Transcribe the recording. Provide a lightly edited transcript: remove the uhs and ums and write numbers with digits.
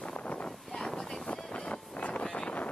Yeah, what they did is. Penny.